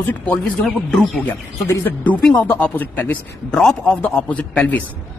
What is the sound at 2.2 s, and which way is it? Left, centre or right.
Speech, centre.